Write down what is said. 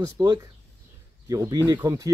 Regensburg. Die Robinie kommt hier.